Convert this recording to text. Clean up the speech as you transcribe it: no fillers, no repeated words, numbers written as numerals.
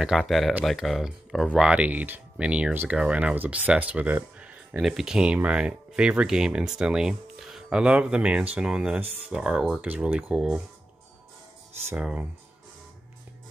I got that at like a Rite Aid many years ago, and I was obsessed with it, and it became my favorite game instantly. I love the mansion on this. The artwork is really cool. So.